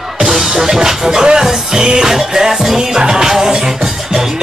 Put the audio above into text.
But she passed me by.